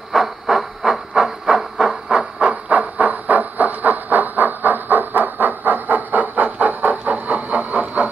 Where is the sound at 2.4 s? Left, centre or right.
Right.